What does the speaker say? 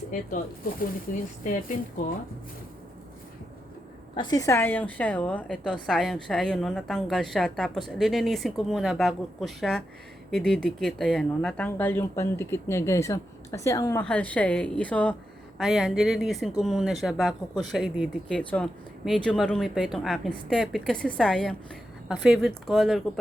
Ito, kukunin ko yung stepin ko. Kasi sayang siya, oh. Ito, sayang siya. Ayun, oh, natanggal siya. Tapos, lilinisin ko muna bago ko siya ididikit. Ayan, oh, natanggal yung pandikit niya, guys. Oh. Kasi ang mahal siya, eh. So, ayan, lilinisin ko muna siya bago ko siya ididikit. So, medyo marumi pa itong aking stepit kasi sayang. Favorite color ko pa.